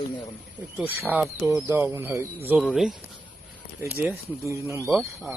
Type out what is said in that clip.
একটু সার তো দেওয়া মনে হয় জরুরি। এই যে 2 নম্বর।